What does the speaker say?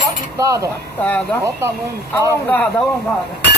Adaptada. Adaptada. Olha o tamanho do carro. Alongada, alongada.